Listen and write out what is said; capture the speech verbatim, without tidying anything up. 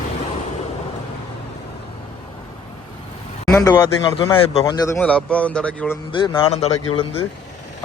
என்னென்று பார்த்தீங்கன்னு சொன்னால் இப்போ கொஞ்சத்துக்கு முதல்ல அப்பாவும் தடக்கி விழுந்து நானும் தடக்கி விழுந்து.